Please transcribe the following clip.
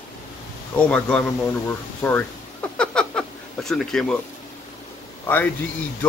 Oh my God, I'm in my underwear. Sorry. That shouldn't have came up. IDEW.